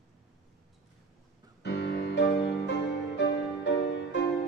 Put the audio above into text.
(no speech)